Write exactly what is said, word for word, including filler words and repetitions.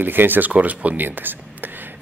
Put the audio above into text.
Diligencias correspondientes.